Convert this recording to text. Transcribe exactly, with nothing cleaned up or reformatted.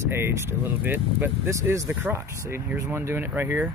Aged a little bit, but this is the crotch. See, here's one doing it right here.